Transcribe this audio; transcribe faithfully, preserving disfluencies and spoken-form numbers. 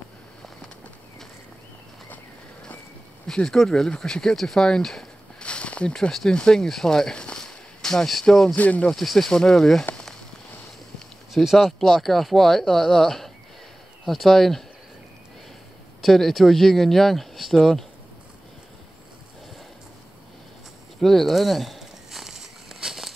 Which is good really, because you get to find interesting things like nice stones. Ian noticed this one earlier. See, it's half black, half white, like that. I try and turn it into a yin and yang stone. It's brilliant though, isn't it?